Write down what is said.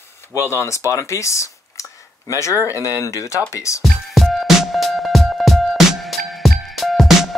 Weld on this bottom piece, measure, and then do the top piece.